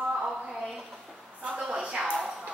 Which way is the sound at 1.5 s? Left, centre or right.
Centre.